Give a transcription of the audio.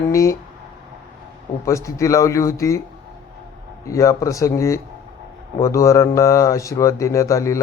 उपस्थिती लावली होती. या प्रसंगी वधूवरांना आशीर्वाद देण्यात आलेला.